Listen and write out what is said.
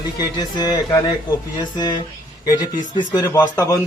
কেটেছে, এখানে কপিয়েছে, কেটে পিস পিস করে বস্তা বন্দি।